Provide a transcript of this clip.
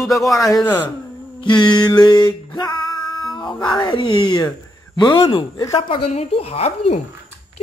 Tudo agora, Renan. Que legal, galerinha. Mano, ele tá apagando muito rápido. Que